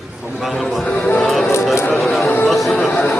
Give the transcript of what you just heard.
Merhaba. Merhaba Sayın Başkanım. Nasılsınız?